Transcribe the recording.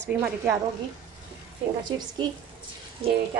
Recipe हमारी तैयार होगी फिंगर चिप्स की। ये क्या।